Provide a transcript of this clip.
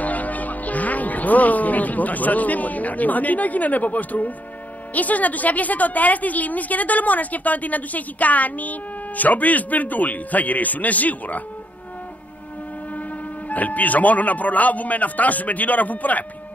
Μα τι να γίνανε, Παπαστρούμφ; Ίσως να τους έπιασε το τέρας της λίμνης και δεν τολμώ να σκεφτώ τι να τους έχει κάνει. Σιωπή, Σπιρτούλη, θα γυρίσουνε σίγουρα. Ελπίζω μόνο να προλάβουμε να φτάσουμε την ώρα που πρέπει.